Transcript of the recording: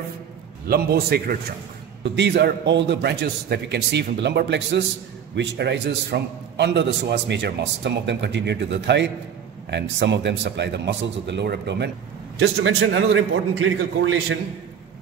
Lumbosacral trunk. So these are all the branches that we can see from the lumbar plexus, which arises from under the psoas major muscle. Some of them continue to the thigh, and some of them supply the muscles of the lower abdomen. Just to mention another important clinical correlation.